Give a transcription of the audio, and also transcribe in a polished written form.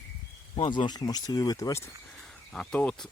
От знову ж таки можете уявити, бачите? А то от.